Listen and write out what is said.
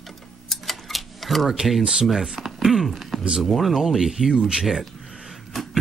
Hurricane Smith is the one and only huge hit.